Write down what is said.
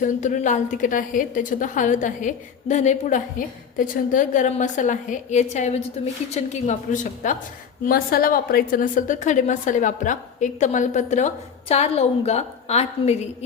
त्याच्यानंतर लाल तिखट आहे, त्याच्यानंतर हळद आहे, धनेपूड आहे, त्याच्यानंतर गरम मसाला आहे. याच्याऐवजी तुम्ही किचन किंग वापरू शकता. मसाला वापरायचा नसेल तर खडे मसाले वापरा. एक तमालपत्र, 4 लवंगा, 8 मिरी.